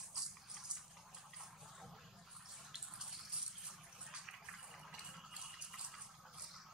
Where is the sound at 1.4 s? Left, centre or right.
Centre.